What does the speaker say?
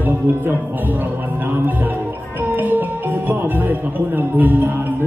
ขอบคุณเจ้าของรางวัลน้ำใจ ที่มอบให้กับผู้นำทีมงาน